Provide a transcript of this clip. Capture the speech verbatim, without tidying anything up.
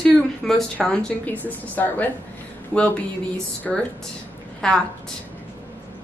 Two most challenging pieces to start with will be the skirt, hat,